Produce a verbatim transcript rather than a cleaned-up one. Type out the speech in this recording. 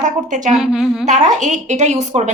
করতে চান, হুম, হুম, হুম। তারা এই এটা ইউজ করবেন।